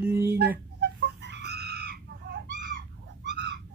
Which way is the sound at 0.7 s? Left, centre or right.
Right.